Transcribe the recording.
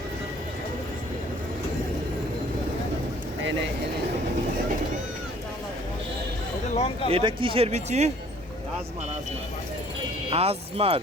এটা কিসের বিচি? রাজমা, রাজমা। আজমার।